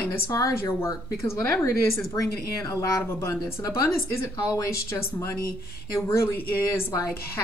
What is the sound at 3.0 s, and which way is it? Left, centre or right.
Speech, left.